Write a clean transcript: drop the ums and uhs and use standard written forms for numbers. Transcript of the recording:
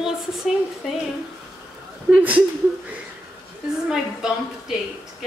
Well, it's the same thing. This is my bump date.